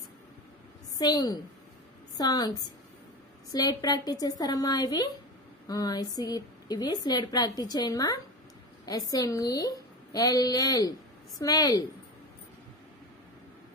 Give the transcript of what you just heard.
Sing, songs. Slate practice చేస్తారమ్మా ఇవి. ఇవి స్లేట్ ప్రాక్టీస్ చేయండి. SMELL, smell.